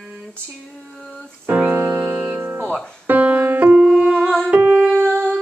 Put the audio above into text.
2, 3, 4. And I will.